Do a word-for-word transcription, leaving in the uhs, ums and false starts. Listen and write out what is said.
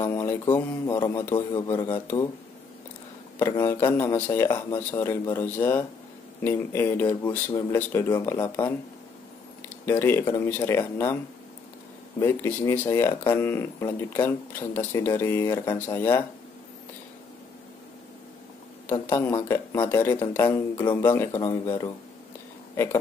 Assalamualaikum warahmatullahi wabarakatuh. Perkenalkan, nama saya Ahmad Soril Baroza, N I M E dua ribu sembilan belas dua dua empat delapan dari Ekonomi Syariah enam. Baik, di sini saya akan melanjutkan presentasi dari rekan saya tentang materi tentang gelombang ekonomi baru.